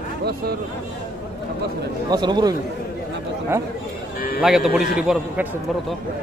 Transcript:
বছর উপর হইব। হ্যাঁ লাগে তো বডি সডি বড়, পেট বড় তো।